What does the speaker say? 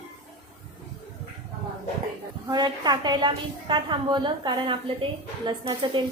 हळद टाकायला मी का थांबवलं, कारण आपलं ते लसणाचं तेल.